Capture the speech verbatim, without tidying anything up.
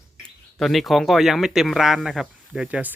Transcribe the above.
ตอนนี้ของก็ยังไม่เต็มร้านนะครับ เดี๋ยวจะ